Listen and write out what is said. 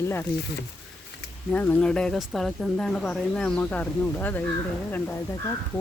അറിയപ്പെടും. ഞാൻ നിങ്ങളുടെയൊക്കെ സ്ഥലത്ത് എന്താണ് പറയുന്നത് നമുക്ക് അറിഞ്ഞുകൂടാ. അതാ ഇവിടെ കണ്ട ഇതൊക്കെ.